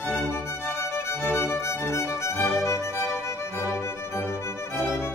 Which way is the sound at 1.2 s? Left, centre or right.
Left.